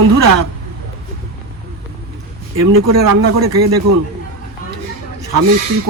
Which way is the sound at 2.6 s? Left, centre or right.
Right.